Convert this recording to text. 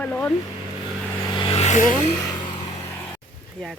Balon. Yun. Ayan.